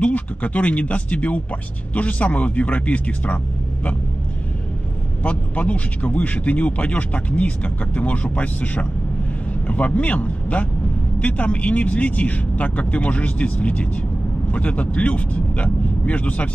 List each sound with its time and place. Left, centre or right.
0.0 s speech: left
5.2 s speech: left